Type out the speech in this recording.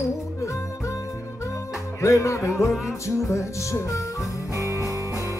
Claim I've been working too much.